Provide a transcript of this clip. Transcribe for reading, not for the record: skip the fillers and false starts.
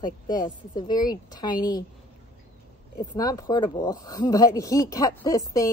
Like this. It's a very tiny, it's not portable, but he kept this thing.